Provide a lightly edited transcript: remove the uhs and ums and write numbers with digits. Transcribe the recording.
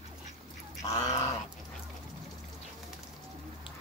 (no speech)